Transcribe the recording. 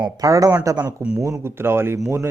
పడడం అంటే మనకు మూన్ గుర్తు రావాలి. మూన్.